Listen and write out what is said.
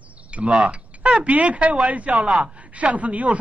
怎么了？哎，别开玩笑了，上次你又说。